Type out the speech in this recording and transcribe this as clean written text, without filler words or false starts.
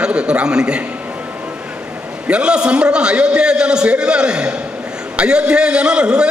ಆಗಬೇಕು ರಾಮನಿಗೆ. ಎಲ್ಲ ಸಂಭ್ರಮ, ಅಯೋಧ್ಯೆಯ ಜನ ಸೇರಿದ್ದಾರೆ. ಅಯೋಧ್ಯೆಯ ಜನರ ಹೃದಯ.